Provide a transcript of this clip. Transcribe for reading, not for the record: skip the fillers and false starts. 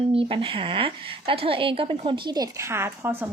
มีปัญหา และเธอเองก็เป็นคนที่เด็ดขาดพอสม